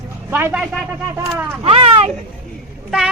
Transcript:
Bye bye, tata tata. Hi.